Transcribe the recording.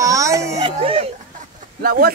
Ay. La voz.